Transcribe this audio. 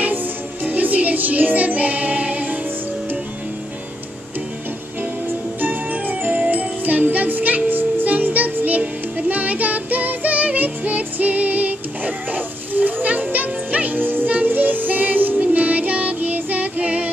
You'll see that she's the best. Some dogs scratch, some dogs lick, but my dog does arithmetic. Some dogs fight, some defend, but my dog is a girl.